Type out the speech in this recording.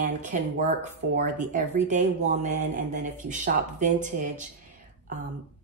And can work for the everyday woman. And then if you shop vintage,